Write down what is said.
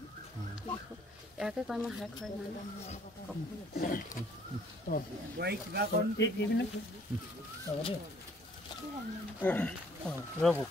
লিখোঁ। ইয়াকে কৈ মই শেষ হয়। ৰ'ব।